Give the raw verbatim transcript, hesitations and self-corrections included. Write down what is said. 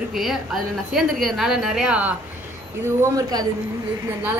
இருக்குது. அதில் நான் சேர்ந்துருக்கிறதுனால நிறையா இது ஹோம் ஒர்க் அது இருந்ததுனால.